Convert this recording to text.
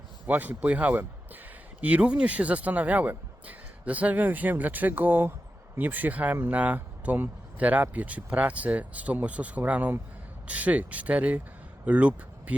Właśnie pojechałem. I również się zastanawiałem. Zastanawiałem się, dlaczego nie przyjechałem na tą terapię czy pracę z tą ojcowską raną 3, 4 lub 5.